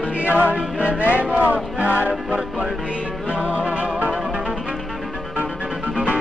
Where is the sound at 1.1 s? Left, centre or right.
Right.